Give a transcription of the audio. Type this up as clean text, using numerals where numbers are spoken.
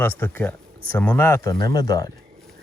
Нас таке. Це монета, не медаль.